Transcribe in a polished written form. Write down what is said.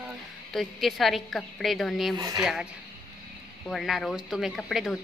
तो इतने सारे कपड़े धोने हैं मुझे आज, वरना रोज़ तो मैं कपड़े धोती।